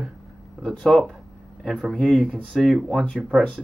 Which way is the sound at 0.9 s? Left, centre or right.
Centre.